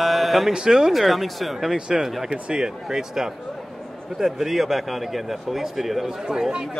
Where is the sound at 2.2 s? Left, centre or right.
Right.